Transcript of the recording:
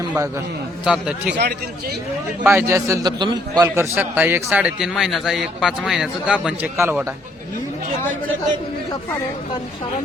निंबाळकर. चालतंय, ठीक आहे. पाहिजे असेल तर तुम्ही कॉल करू शकता. एक 3.5 महिन्याचा, एक 5 महिन्याचं गाभणचे कालवड आहे.